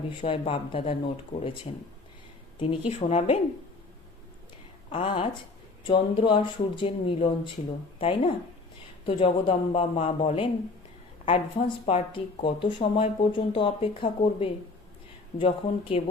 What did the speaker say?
বিষয় বাপদাদা নোট করেছেন, তিনি কি শোনাবেন? আজ চন্দ্র আর সূর্যের মিলন ছিল, তাই না? তো জগদম্বা মা বলেন, অ্যাডভান্স পার্টি কত সময় পর্যন্ত অপেক্ষা করবে? যখন কেবল